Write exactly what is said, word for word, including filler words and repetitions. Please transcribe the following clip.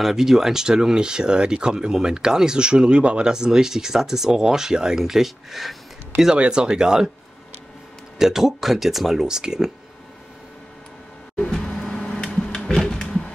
Meiner Videoeinstellung nicht, äh, die kommen im Moment gar nicht so schön rüber, aber das ist ein richtig sattes Orange hier eigentlich. Ist aber jetzt auch egal. Der Druck könnte jetzt mal losgehen.